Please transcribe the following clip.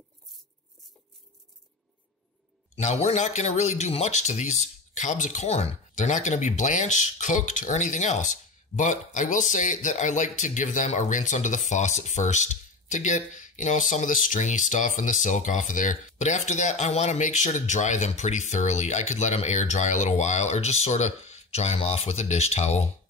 Now, we're not going to really do much to these cobs of corn. They're not going to be blanched, cooked, or anything else. But I will say that I like to give them a rinse under the faucet first to get, you know, some of the stringy stuff and the silk off of there. But after that, I want to make sure to dry them pretty thoroughly. I could let them air dry a little while or just sort of dry them off with a dish towel.